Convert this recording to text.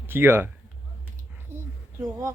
কি হয়?